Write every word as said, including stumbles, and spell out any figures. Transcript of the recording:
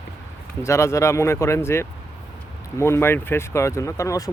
যারা যারা মনে করেন যে মন মাইন্ড ফ্রেশ করার জন্য, কারণ অসম্ভব।